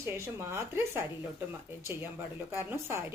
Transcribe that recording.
ശേഷം മാത്രമേ സാരിയിലോട്ട് ചെയ്യാൻ പാടുള്ളൂ. കാരണം സാരി